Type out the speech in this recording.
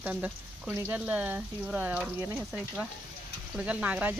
ತಂದು ಕುಣಿಗಲ್ ಇವ್ರ ಅವ್ರಿಗೆ ಏನೋ ಹೆಸರು ಐತ್ವಾ, ಕುಣಿಗಲ್ ನಾಗರಾಜ್.